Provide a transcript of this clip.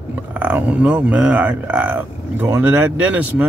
I don't know, man. I going to that dentist, man.